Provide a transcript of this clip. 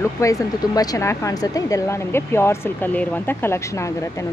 Look wise ಅಂತೂ ತುಂಬ ಚೆನ್ನಾಗಿ ಕಾಣಿಸುತ್ತೆ. ಇದೆಲ್ಲ ನಿಮಗೆ ಪ್ಯೂರ್ ಸಿಲ್ಕಲ್ಲಿ ಇರುವಂಥ ಕಲೆಕ್ಷನ್ ಆಗಿರುತ್ತೆ.